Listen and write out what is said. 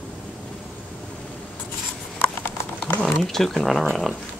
Come on, you two can run around.